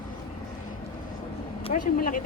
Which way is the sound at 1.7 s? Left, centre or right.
Left.